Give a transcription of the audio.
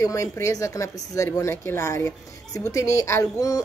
Uma empresa ku na presiza di bo na kil area. Si bu tene algun